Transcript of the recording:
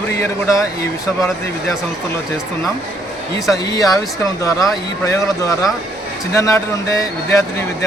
Every year కూడా ఈ విశ్వభారతి విద్యా సంస్థల్లో చేస్తున్నాం. ఈ ఆవిష్కరణ ద్వారా, ఈ ప్రయోగాల ద్వారా చిన్ననాటి నుండే విద్యార్థిని.